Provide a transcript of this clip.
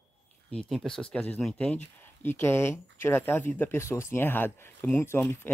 E tem pessoas que às vezes não entendem e quer tirar até a vida da pessoa, assim, é errado. Porque muitos homens.